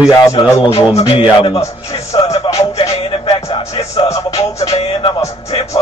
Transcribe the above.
Album, another one's on Beanie album. Kiss her, never hold her hand. In fact, I diss her. I'm a vulgar man, I'm a pimp.